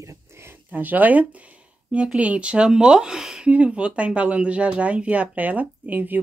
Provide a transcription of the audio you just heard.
Tá joia? Minha cliente amou, vou tá embalando já já, enviar pra ela, envio.